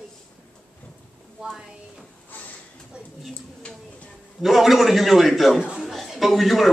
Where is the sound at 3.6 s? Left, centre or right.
Left.